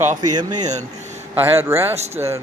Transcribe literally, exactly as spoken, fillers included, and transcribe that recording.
Coffee in me, and I had rest, and.